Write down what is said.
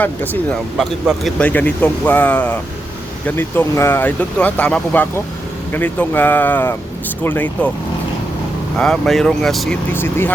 Kasi bakit may ganitong, I don't know, ha, tama po ba ako? Ganitong school na ito. Mayroong city.